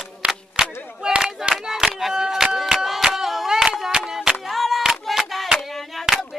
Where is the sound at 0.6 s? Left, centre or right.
Centre.